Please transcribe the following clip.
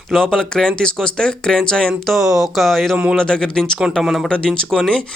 లోపల క్రేన్ తీసుకొస్తే క్రేన్ సాయంతో ఒక ఏదో మూల దగ్గర దించుకుంటాం అనమాట. దించుకొని.